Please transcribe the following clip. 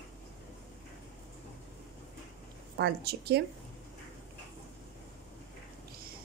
Пальчики.